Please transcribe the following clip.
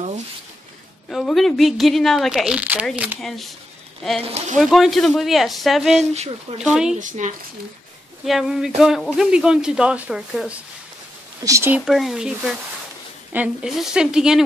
We're gonna be getting out like at 8:30, and we're going to the movie at 7:20. The snacks. Yeah, we're gonna be going to dollar store because it's cheaper and it's the same thing anyway.